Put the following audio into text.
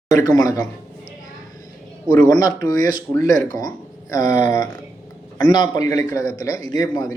அனைவருக்கும் வணக்கம். ஒரு 1 ஆர் 2 இயர்ஸ்க்குள்ளே இருக்கும். அண்ணா பல்கலைக்கழகத்தில் இதே மாதிரி.